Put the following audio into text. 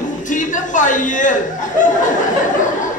Ti te pai ye.